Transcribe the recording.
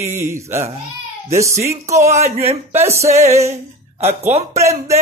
Vida. De 5 años empecé a comprender.